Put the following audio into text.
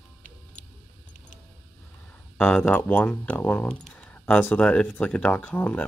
.1.11, so that if it's like a .com.